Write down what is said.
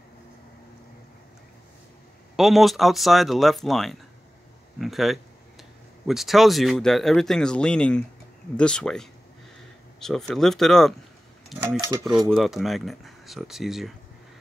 Almost outside the left line, okay? Which tells you that everything is leaning this way. So if you lift it up, let me flip it over without the magnet so it's easier.